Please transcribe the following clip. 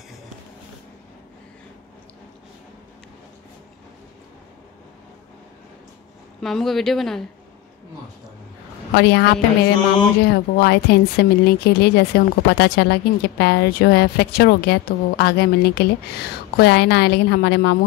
मामू का वीडियो बना रहे। और यहाँ पे मेरे मामू जो है वो आए थे इनसे मिलने के लिए। जैसे उनको पता चला कि इनके पैर जो है फ्रैक्चर हो गया है तो वो आ गए मिलने के लिए। कोई आए ना आए लेकिन हमारे मामू।